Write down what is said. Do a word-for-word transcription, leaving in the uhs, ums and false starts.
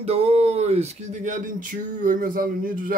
dois, Kindergarten dois, oi meus aluninhos do.